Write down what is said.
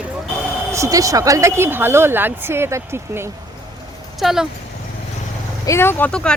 শীতের সকালটা কি ভালো লাগছে তার ঠিক নেই। চলো, এই দেখো কত।